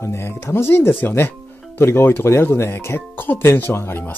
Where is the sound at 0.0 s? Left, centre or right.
Left.